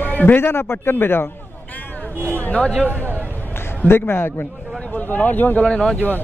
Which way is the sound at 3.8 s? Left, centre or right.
Left.